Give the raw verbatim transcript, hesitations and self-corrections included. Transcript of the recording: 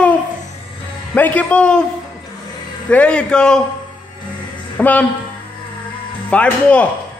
Move. Make it move. There you go. Come on. Five more.